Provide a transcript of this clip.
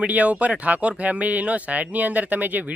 Media ઉપર ઠાકોર ફેમિલીનો સાઈડની અંદર તમે જે.